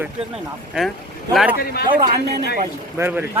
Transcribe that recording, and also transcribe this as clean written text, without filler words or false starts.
उपयोग नाही ना. हं? एवढा अन्याय नाही पाहिजे. बरोबर आहे.